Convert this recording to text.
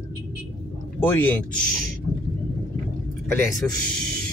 Oriente. Aliás,